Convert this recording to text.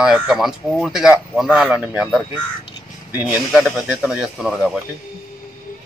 యొక్క మనస్ఫూర్తిగా వందనాలండి మీ అందరికీ. దీన్ని ఎందుకంటే పెద్ద ఎత్తున చేస్తున్నారు కాబట్టి.